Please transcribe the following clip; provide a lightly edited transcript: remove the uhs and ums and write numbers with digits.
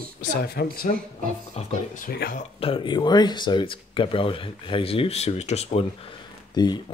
Southampton. I've got it, sweetheart. Don't you worry. So it's Gabriel Jesus, who has just won the